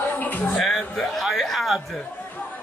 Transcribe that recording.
And I add.